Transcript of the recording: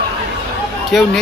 কেউ নেই।